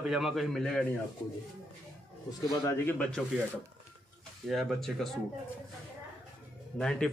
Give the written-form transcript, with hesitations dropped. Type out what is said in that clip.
पजामा कहीं मिलेगा नहीं आपको जी। उसके बाद आ जाएगी बच्चों की आइटम। यह है बच्चे का सूट 90।